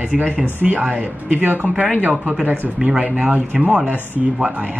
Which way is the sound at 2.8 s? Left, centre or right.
Centre.